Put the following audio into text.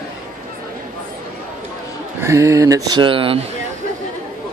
And it's